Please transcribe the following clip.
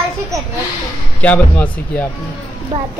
क्या बदमाशी किया आपने? बातें।